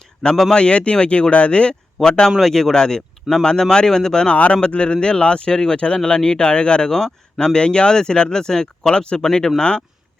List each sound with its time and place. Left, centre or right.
0.2 s speech: centre
2.0 s speech: centre